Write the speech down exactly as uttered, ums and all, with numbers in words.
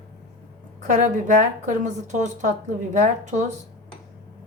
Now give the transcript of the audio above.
Karabiber, kırmızı toz tatlı biber, tuz.